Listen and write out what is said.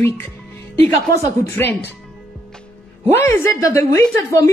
Week ikakosa kutrend? Why is it that they waited for me?